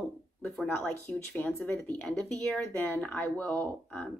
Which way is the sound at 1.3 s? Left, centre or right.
Left.